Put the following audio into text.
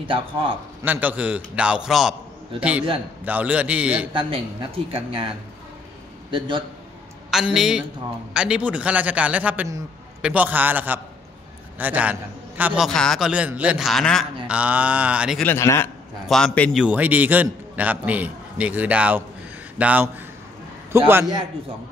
ดาวครอบ นั่นก็คือดาวครอบ หรือดาวเลื่อน ดาวเลื่อนที่ เลื่อนตำแหน่งหน้าที่การงานเลื่อนยศ อันนี้ เลื่อนเงินทอง อันนี้พูดถึงข้าราชการแล้วถ้าเป็นพ่อค้าล่ะครับอาจารย์ ถ้าพ่อค้าก็เลื่อนฐานะอันนี้คือเลื่อนฐานะ ใช่ ความเป็นอยู่ให้ดีขึ้นนะครับ นี่คือดาวทุกวัน ดาวแยกอยู่สอง